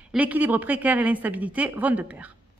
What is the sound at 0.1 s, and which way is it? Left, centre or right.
A woman's voice, centre.